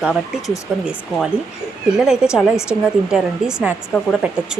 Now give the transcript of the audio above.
కాబట్టి చూసుకొని వేసుకోవాలి. పిల్లలైతే చాలా ఇష్టంగా తింటారండి. స్నాక్స్గా కూడా పెట్టచ్చు.